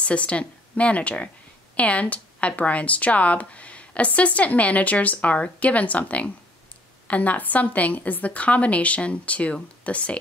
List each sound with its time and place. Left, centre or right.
0.0 s a woman's voice: left